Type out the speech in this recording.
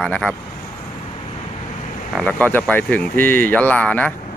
นะครับ แล้วก็จะไปถึงที่ยะลานะ